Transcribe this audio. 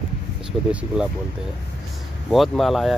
इसको देसी गुलाब बोलते हैं। बहुत माल आया।